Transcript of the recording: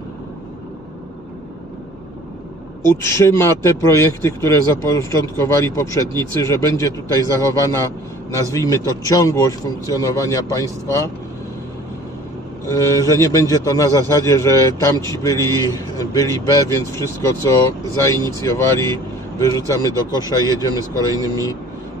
utrzyma te projekty, które zapoczątkowali poprzednicy, że będzie tutaj zachowana, nazwijmy to, ciągłość funkcjonowania państwa, że nie będzie to na zasadzie, że tamci byli B, więc wszystko, co zainicjowali, wyrzucamy do kosza i jedziemy z kolejnymi.